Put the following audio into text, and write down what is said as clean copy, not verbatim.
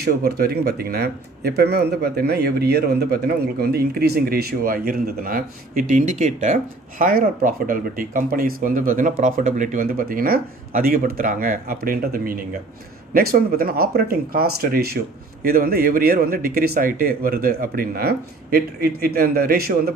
பொறுத்த வரைக்கும் பார்த்தீங்கன்னா எப்போயுமே வந்து பார்த்தீங்கன்னா எவ்ரி இயர் வந்து பார்த்தீங்கன்னா உங்களுக்கு வந்து இன்க்ரீசிங் ரேஷியோவாக இருந்ததுன்னா it indicate higher profitability. கம்பெனிஸ்க்கு வந்து பார்த்தீங்கன்னா ப்ராஃபிட்டபிலிட்டி வந்து பார்த்தீங்கன்னா அதிகப்படுத்துகிறாங்க அப்படின்றது மீனிங்கு. நெக்ஸ்ட் வந்து பார்த்தீங்கன்னா operating cost ratio, இது வந்து எவ்ரி இயர் வந்து டிக்ரீஸ் ஆகிட்டே வருது அப்படின்னா it அந்த ரேஷியோ வந்து.